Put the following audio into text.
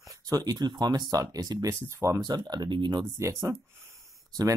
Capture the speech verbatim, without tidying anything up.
So it will form a salt. Acid base is form a salt. Already we know this reaction. So when